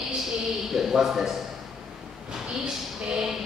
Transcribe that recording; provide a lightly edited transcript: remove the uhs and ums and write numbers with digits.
Is a. Good. What's this? Is pen.